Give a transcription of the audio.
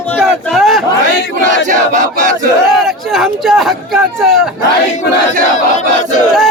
हक्काचं. नाही कुणाच्या बापाचं. आरक्षण आमच्या हक्काचं. नाही कुणाच्या बापाचं.